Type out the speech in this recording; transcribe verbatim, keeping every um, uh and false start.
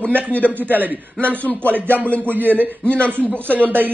Bu nekk ñu dem ci télé bi naan suñ collègue jàmm lañ ko yéene, ñi naan suñ sañoon day.